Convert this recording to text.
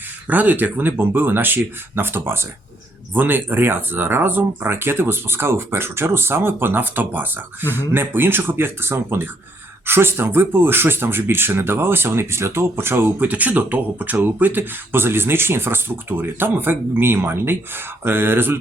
Пригадуєте, як вони бомбили наші нафтобази? Вони ряд за разом ракети випускали в першу чергу саме по нафтобазах, не по інших об'єктах, саме по них. Щось там випили, щось там вже більше не давалося. Вони після того почали лупити, чи до того почали лупити по залізничній інфраструктурі. Там ефект мінімальний. Результат.